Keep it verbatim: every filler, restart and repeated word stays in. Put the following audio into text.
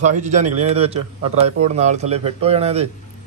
آہی چیزاں نکلیاں ایہدے وچ۔ آ ٹرائی پوڈ نال تھلے فٹ ہو جانا ایہدے۔